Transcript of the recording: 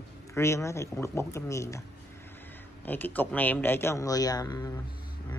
Riêng thì cũng được 400.000 thôi. Cái cục này em để cho mọi người.